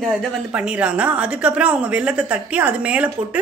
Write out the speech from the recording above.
இதை வந்து பண்ணிடுறாங்க. அதுக்கப்புறம் அவங்க வெல்லத்தை தட்டி அது மேலே போட்டு.